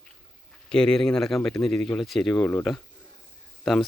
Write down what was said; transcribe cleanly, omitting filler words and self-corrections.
കയറി ഇറങ്ങി നടക്കാൻ പറ്റുന്ന രീതിക്കുള്ള ചെരിവേ ഉള്ളൂ കേട്ടോ.